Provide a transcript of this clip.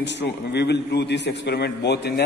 We will do this experiment both in